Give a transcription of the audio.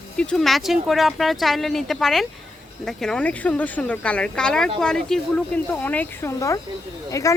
কিছু ম্যাচিং করে আপনারা চাইলে নিতে পারেন। দেখেন অনেক সুন্দর সুন্দর কালার, কালার কোয়ালিটিগুলো কিন্তু অনেক সুন্দর। এখানে।